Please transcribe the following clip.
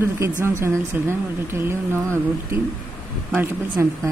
To the KidzZone channel, children. I want to tell you now about the multiples and